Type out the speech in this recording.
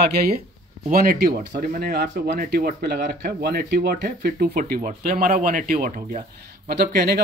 आ गया ये 180 what, sorry मैंने यहाँ पे 180 वाट पे लगा रखा है, 180 वाट है, फिर 240 वाट, तो ये हमारा 180 वाट हो गया। मतलब कहने का।